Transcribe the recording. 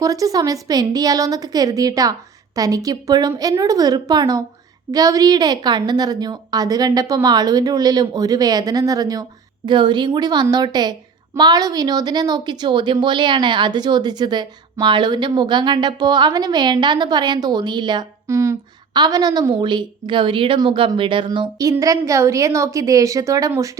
കുറച്ച് സമയം സ്പെൻഡ് ചെയ്യാലോ എന്നൊക്കെ കരുതിയിട്ടാ. തനിക്കിപ്പോഴും എന്നോട് വെറുപ്പാണോ? ഗൗരിയുടെ കണ്ണ് നിറഞ്ഞു. അത് കണ്ടപ്പോൾ മാളുവിന്റെ ഉള്ളിലും ഒരു വേദന നിറഞ്ഞു. ഗൗരിയും കൂടി വന്നോട്ടെ. മാളു വിനോദിനെ നോക്കി ചോദ്യം പോലെയാണ് അത് ചോദിച്ചത്. മാളുവിന്റെ മുഖം കണ്ടപ്പോൾ അവന് വേണ്ടാന്ന് പറയാൻ തോന്നിയില്ല. അവനൊന്ന് മൂളി. ഗൗരിയുടെ മുഖം വിടർന്നു. ഇന്ദ്രൻ ഗൗരിയെ നോക്കി ദേഷ്യത്തോടെ മുഷ്ടി.